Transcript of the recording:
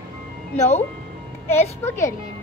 No, it's spaghetti.